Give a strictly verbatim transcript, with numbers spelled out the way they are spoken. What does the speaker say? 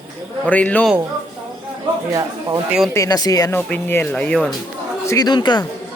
Relo. Kaya, paunti-unti na si ano, Pinyel. Ayun. Sige, doon ka.